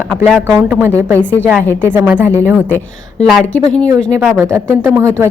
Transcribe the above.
आपल्या अकाउंटमध्ये पैसे जे आहेत ते जमा झालेले होते. लाडकी बहीण योजनेबाबत अत्यंत महत्त्वाची.